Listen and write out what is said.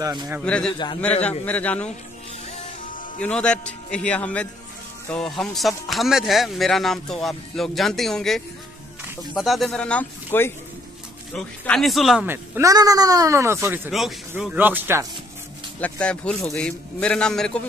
मेरा जानू, you know that Yahya Ahmed. तो हम सब अहमद है। मेरा नाम तो आप लोग जानते ही होंगे, बता दे मेरा नाम कोई। Anisul Ahmed. No no no no no no no, sorry sorry, Rockstar. लगता है भूल हो गई, मेरा नाम मेरे को भी।